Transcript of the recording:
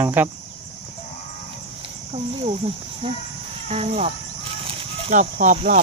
ครับ ชมวิวนะ อ่างรอบ รอบขอบรอบ